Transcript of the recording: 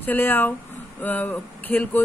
चले आओ, खेल को।